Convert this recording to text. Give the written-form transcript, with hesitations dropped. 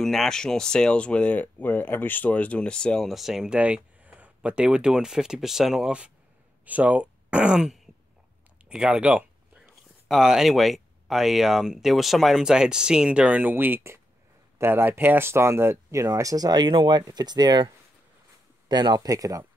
National sales where every store is doing a sale on the same day, but they were doing 50% off. So you got to go. Anyway, there were some items I had seen during the week that I passed on that, I says, oh, you know what? If it's there, then I'll pick it up.